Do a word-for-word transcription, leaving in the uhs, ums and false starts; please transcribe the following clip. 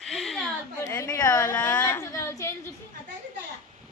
ఎన్ని కావాలా? చేతులు చూపి.